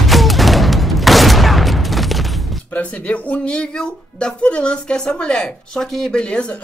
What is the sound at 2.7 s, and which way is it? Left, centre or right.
Speech, centre.